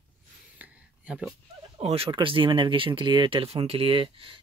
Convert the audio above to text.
यहाँ पे और शॉर्टकट्स दिए हुए नेविगेशन के लिए, टेलीफोन के लिए।